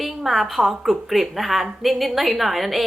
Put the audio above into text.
ปิ้งมาพอกรุบกริบนะคะ นิดๆหน่อยๆนั่นเอง